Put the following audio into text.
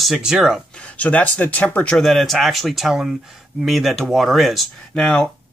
So that's the temperature that it's actually telling me that the water is. Now,